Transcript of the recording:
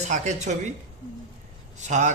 শাকের ছবি, শাক।